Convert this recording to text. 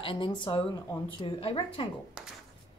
And then sewing onto a rectangle.